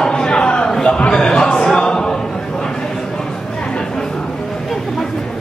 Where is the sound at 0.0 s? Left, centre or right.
Left.